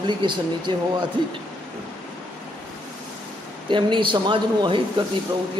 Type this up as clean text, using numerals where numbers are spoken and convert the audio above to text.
Application નીચે હોવાથી તેમની સમાજનું અહિત કરતી પ્રવૃત્તિઓ.